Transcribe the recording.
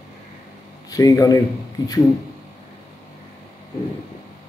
সেই গানের কিছু।